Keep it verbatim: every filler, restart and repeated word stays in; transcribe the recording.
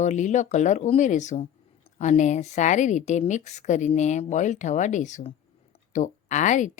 લીલો કલર ઉમેરીશું અને સારી રીતે મિક્સ કરીને બોઇલ થવા દઈશું. તો આ રીતે.